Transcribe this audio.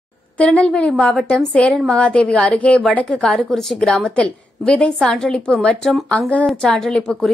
திருநெல்வேலி மாவட்டம் சேரன் மகாதேவி அருகே வடக்கு காருக்குறிச்சி கிராமத்தில் விதை சான்றளிப்பு மற்றும் அங்கக சான்றளிப்பு குறித்த.